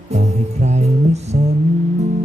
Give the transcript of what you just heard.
ต่อให้ใครไม่สน